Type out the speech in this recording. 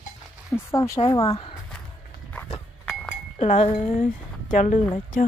Sao sai quá lỡ cho lư lỡ cho.